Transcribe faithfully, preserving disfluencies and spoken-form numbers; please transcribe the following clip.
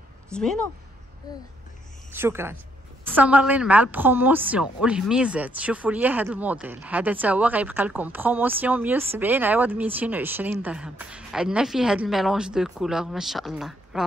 زوينة، شكرا. مستمرين مع ال promotion والهميزات. شوفوا لي هذا الموديل هذا تا هو غيبقى لكم promotion مية وسبعين عوض ميتين وعشرين درهم. عندنا فيه هذا ال mélange de couleurs ما شاء الله.